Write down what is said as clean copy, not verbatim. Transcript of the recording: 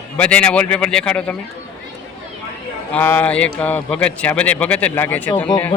બધાના વોલપેપર દેખાડો તમે. આ એક ભગત છે, આ બધા ભગત જ લાગે છે તમને.